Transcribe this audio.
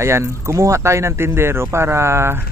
Ayan, kumuha tayo ng tindero para